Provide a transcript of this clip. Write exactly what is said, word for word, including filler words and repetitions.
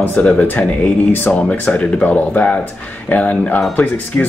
Instead of a ten eighty, so I'm excited about all that. And uh, please excuse